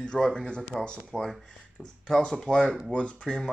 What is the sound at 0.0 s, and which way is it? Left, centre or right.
Speech, centre.